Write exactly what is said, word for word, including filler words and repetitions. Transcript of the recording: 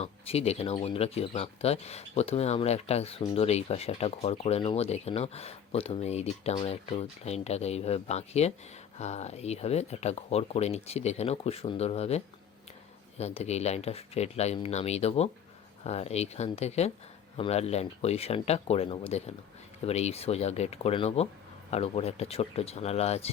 আঁকছি, দেখে নাও বন্ধুরা কীভাবে আঁকতে হয়। প্রথমে আমরা একটা সুন্দর এই পাশে একটা ঘর করে নেবো, দেখে নাও। প্রথমে এই দিকটা আমরা একটু লাইনটাকে এইভাবে বাঁকিয়ে এইভাবে একটা ঘর করে নিচ্ছি, দেখে নাও খুব সুন্দরভাবে। এখান থেকে এই লাইনটা স্ট্রেট লাইন নামিয়ে দেবো, আর এইখান থেকে আমরা ল্যান্ড পজিশানটা করে নেবো, দেখে নাও। এবার এই সোজা গেট করে নেবো, আর উপরে একটা ছোট্ট জানালা আছে।